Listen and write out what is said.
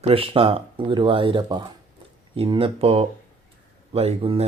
കൃഷ്ണ ഗുരുവായൂരപ്പ. ഇന്നിപ്പോൾ വൈകുന്നേരം.